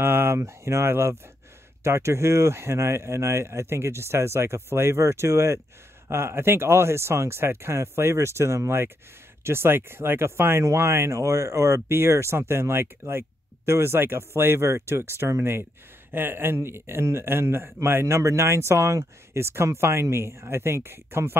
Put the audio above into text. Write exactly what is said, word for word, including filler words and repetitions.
Um, you know, I love Doctor Who, and I and I, I think it just has like a flavor to it. Uh, I think all his songs had kind of flavors to them, like just like like a fine wine or or a beer or something. Like like there was like a flavor to Exterminate. And and and, and my number nine song is Come Find Me. I think Come Find